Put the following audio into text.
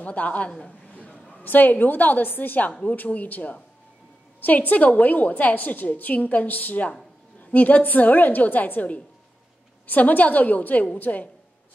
么答案了。所以儒道的思想如出一辙。所以这个唯我在是指君跟师啊，你的责任就在这里。什么叫做有罪无罪？